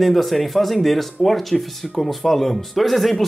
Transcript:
A serem fazendeiras ou artífices, como falamos. Dois exemplos.